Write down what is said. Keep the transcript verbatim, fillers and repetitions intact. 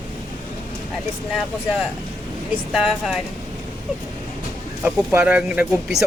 Alis na ako sa listahan. Ako parang nag-umpisa.